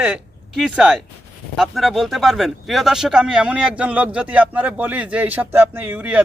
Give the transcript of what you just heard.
কি চায় আপনারা বলতে পারবেন? প্রিয় দর্শক, আমি এমনই একজন লোক, যদি আপনারা বলি যে এই সপ্তাহে আপনি ইউরিয়া